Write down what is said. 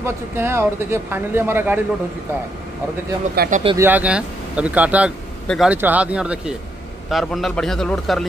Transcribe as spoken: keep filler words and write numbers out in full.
बज चुके हैं और देखिए फाइनली हमारा गाड़ी लोड हो चुका है। और देखिए हम लोग कांटा पे भी आ गए हैं, अभी कांटा पे गाड़ी चढ़ा दी और देखिए तार बंडल बढ़िया से लोड कर लिए।